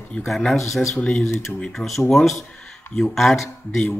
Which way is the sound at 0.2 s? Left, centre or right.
Left.